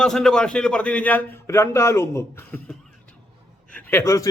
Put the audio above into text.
ഭാഷയിൽ പറഞ്ഞു കഴിഞ്ഞാൽ രണ്ടാലൊന്ന്. ഏതൊരു.